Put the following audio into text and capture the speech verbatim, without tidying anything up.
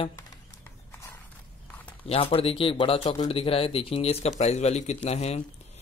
यहाँ पर देखिए एक बड़ा चॉकलेट दिख रहा है, देखेंगे इसका प्राइस वैल्यू कितना है।